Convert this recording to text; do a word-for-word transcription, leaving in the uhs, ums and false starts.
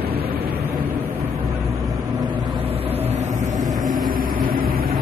(no speech)